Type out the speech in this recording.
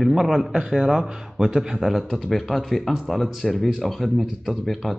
للمرة الأخيرة وتبحث على التطبيقات في Installed Services أو خدمة التطبيقات.